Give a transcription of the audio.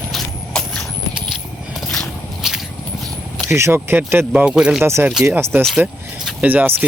কৃষক ক্ষেত টেত বাউ করে ফেলতাছে আর কি আস্তে আস্তে। এই যে আজকে।